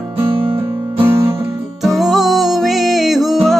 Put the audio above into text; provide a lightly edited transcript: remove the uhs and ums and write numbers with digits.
তুমি।